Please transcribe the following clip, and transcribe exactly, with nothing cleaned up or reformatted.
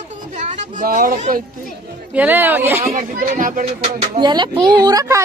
ಎಲೆ ಎಲೆ ಪೂರ ಖಾಲಿ.